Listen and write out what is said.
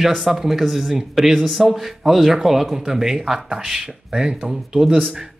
Já sabe como é que as empresas são, elas já colocam também a taxa, né? Então todas